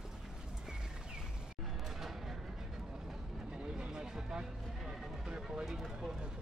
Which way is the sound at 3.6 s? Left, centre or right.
Centre.